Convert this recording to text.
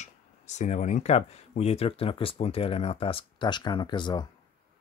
Színe van inkább. Ugye itt rögtön a központi eleme a táskának ez a